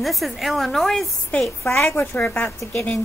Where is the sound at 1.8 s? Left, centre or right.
Left.